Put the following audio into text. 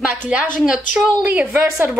Maquilhagem, a Truly Versatile.